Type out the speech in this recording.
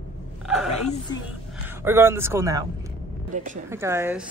Crazy. We're going to school now. Addiction. Hi guys.